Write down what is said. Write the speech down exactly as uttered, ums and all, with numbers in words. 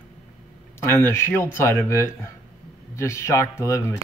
And the shield side of it just shocked the living